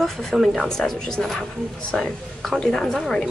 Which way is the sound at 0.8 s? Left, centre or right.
Centre.